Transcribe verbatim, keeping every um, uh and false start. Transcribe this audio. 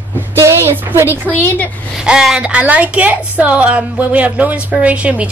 Thing is pretty clean, and I like it. So um, when we have no inspiration, we